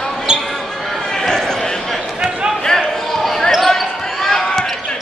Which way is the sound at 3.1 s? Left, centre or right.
Centre.